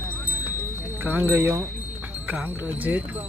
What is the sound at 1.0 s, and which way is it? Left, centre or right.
Speech, right.